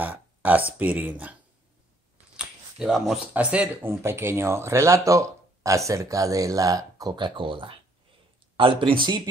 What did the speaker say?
Aspirina. Le vamos a hacer un pequeño relato acerca de la Coca-Cola. Al principio.